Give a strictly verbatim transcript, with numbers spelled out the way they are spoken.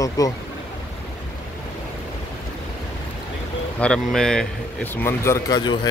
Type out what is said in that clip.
को हरम में इस मंज़र का जो है।